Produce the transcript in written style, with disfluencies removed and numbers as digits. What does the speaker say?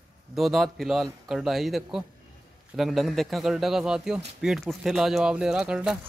दो दांत फिलहाल करड़ा है जी। देखो रंग ढंग देखा करड़ा का साथियों, पीठ पुट्ठे लाजवाब ले रहा करड़ा।